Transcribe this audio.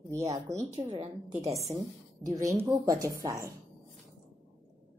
We are going to run the lesson, The Rainbow Butterfly.